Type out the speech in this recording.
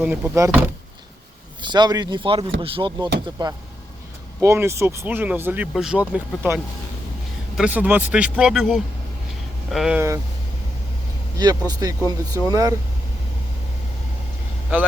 Не подерта. Вся в рідній фарбі, без жодного ДТП. Повністю обслужена, взагалі без жодних питань. 320 тисяч пробігу. Є простий кондиціонер.